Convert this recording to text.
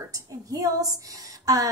And heels.